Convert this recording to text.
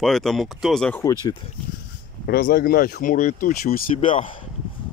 Поэтому кто захочет разогнать хмурые тучи у себя.